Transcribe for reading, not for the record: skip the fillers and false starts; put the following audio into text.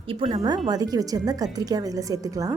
இப்போ நம்ம வதக்கி வச்சுருந்த கத்திரிக்காய் இதில் சேர்த்துக்கலாம்.